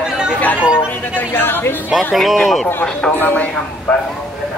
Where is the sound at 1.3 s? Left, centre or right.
Left.